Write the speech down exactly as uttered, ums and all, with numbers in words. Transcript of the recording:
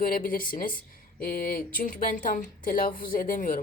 Görebilirsiniz. E, çünkü ben tam telaffuz edemiyorum.